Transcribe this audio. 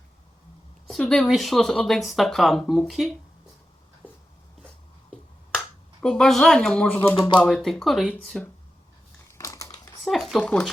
Сюди вийшло один стакан муки. По бажанню можна додати корицю. Все, хто хоче.